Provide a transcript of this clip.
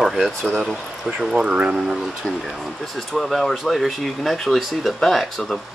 Head, so that'll push her water around in her little 10-gallon. This is 12 hours later, so you can actually see the back. So the